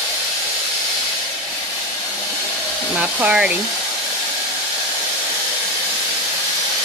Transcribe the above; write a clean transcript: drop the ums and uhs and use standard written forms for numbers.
My party.